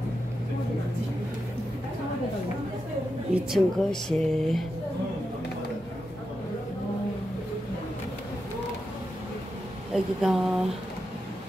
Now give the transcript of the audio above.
2층 거실. 여기가.